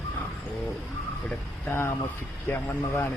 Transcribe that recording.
അപ്പോ ഇവിടെ താമസിക്കാൻ വന്നതാണ്.